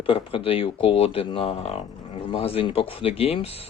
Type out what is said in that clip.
Тепер продаю колоди в магазині Poke Games.